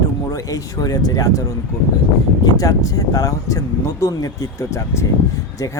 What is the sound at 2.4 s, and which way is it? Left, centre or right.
Speech, left.